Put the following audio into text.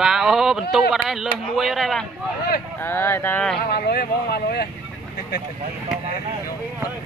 បាទអូបន្ទុកបាត់ហើយលើសមួយហើយបាទអើយតា បានលុយបងបានលុយ។